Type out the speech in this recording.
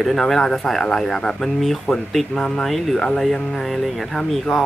ด้วยนะเวลาจะใส่อะไรอะแบบมันมีขนติดมาไหมหรืออะไรยังไงอะไรเงี้ยถ้ามีก็